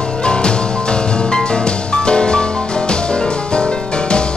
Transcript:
(no speech)